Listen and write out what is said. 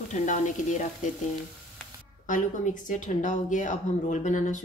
ठंडा होने के लिए रख देते हैं। आलू का मिक्सचर ठंडा हो गया है। अब हम रोल बनाना।